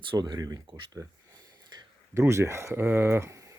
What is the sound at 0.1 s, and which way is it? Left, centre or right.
Speech, right.